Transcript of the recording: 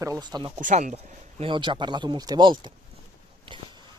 Però lo stanno accusando, ne ho già parlato molte volte.